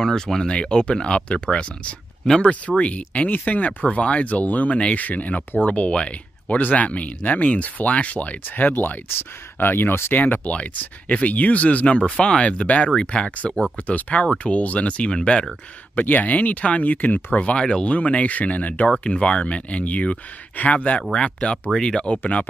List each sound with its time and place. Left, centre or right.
0.0 s speech: centre
0.5 s speech: left
8.5 s speech: left
10.1 s speech: left
13.8 s speech: left
16.1 s speech: left
17.6 s speech: left
18.9 s speech: left